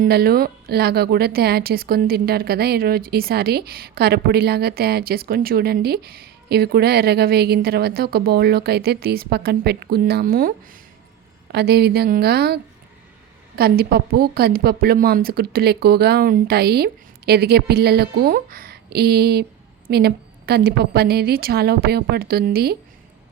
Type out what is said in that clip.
ఉండలు లాగా కూడా తయారు చేసుకొని తింటారు కదా. ఈరోజు ఈసారి కారపొడి లాగా తయారు చేసుకొని చూడండి. ఇవి కూడా ఎర్రగా వేగిన తర్వాత ఒక బౌల్లోకి అయితే తీసి పక్కన పెట్టుకుందాము. అదేవిధంగా కందిపప్పులో మాంసకృత్తులు ఎక్కువగా ఉంటాయి. ఎదిగే పిల్లలకు ఈ కందిపప్పు అనేది చాలా ఉపయోగపడుతుంది.